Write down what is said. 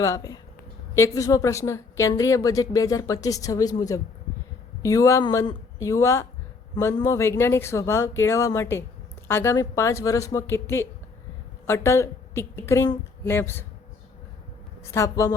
આવે. 21મો પ્રશ્ન, કેન્દ્રીય બજેટ 2025-26 મુજબ યુવા મનમાં વૈજ્ઞાનિક સ્વભાવ કેળવવા માટે આગામી 5 વર્ષમાં કેટલી અટલ ટિંકરિંગ લેબ્સ સ્થાપવામાં?